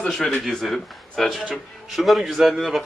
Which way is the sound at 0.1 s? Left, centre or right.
Centre.